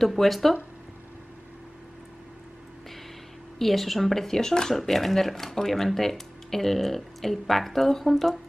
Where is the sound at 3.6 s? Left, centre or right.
Centre.